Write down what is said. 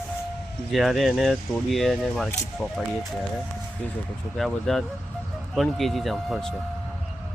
જ્યારે એને તોડીએ અને માર્કેટ પહોંચાડીએ ત્યારે. જોઈ શકો છો કે આ બધા 3 કેજી જામફળ છે.